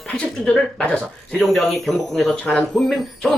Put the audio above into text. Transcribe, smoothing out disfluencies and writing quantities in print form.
80주년을 맞아서 세종대왕이 경복궁에서 창안한 훈민.